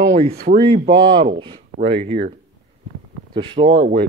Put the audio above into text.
Only 3 bottles right here to start with.